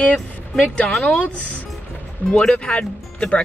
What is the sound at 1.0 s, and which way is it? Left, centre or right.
Speech, left.